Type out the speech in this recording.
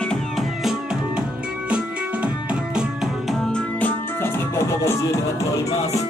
さあ、先行後攻自由となっております。